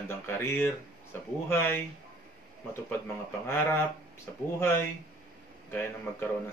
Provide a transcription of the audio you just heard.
Magandang karir sa buhay, matupad mga pangarap sa buhay, gaya ng magkaroon ng